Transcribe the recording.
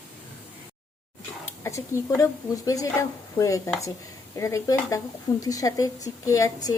আচ্ছা, কি করে বুঝবে যে এটা হয়ে গেছে? এটা দেখবে, দেখো খুন্তির সাথে চিপকে যাচ্ছে।